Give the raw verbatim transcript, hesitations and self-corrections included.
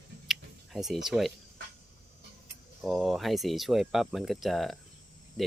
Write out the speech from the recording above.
ให้สีช่วย พอให้สีช่วยปั๊บมันก็จะ